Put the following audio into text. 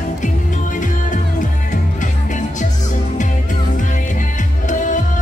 Kính nỗi nhớ đong đầy, anh đang chất dần đầy từ ngày em.